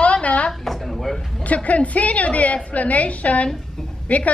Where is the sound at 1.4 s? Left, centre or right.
Left.